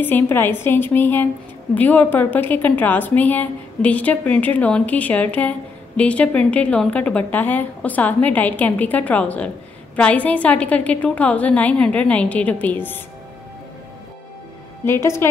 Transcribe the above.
Same price range में है। Blue और पर्पल के कंट्रास्ट में है। Digital printed lawn की शर्ट है, digital printed lawn का दुपट्टा है और साथ में डाइट कैम्ब्रिक का ट्राउज़र। प्राइस है इस आर्टिकल के 2990 रुपीज़। लेटेस्ट।